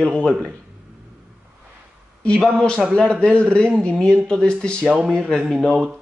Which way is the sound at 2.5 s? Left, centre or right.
Centre.